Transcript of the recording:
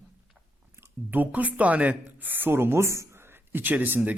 9 tane sorumuz içerisinde.